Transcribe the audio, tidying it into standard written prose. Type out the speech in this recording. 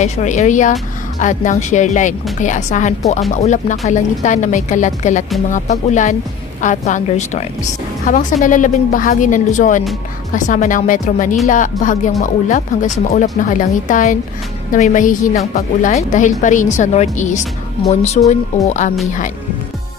Pressure area at ng shear line. Kung kaya asahan po ang maulap na kalangitan na may kalat-kalat na mga pag-ulan at thunderstorms. Habang sa nalalabing bahagi ng Luzon, kasama ng Metro Manila, bahagyang maulap hanggang sa maulap na kalangitan na may mahihinang pag-ulan dahil pa rin sa northeast monsoon o amihan.